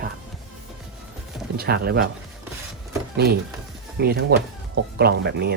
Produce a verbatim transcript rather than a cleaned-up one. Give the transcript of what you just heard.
เป็นฉากหรือเปล่า นี่มีทั้งหมด หก กล่องแบบนี้